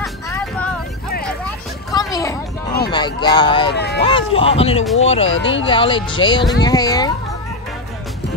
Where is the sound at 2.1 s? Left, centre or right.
Centre.